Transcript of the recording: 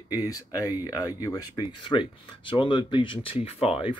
Is a USB 3. So on the Legion T5,